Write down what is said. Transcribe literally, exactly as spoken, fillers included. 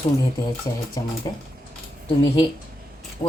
घेते ह्याच्या ह्याच्यामध्ये. तुम्ही हे.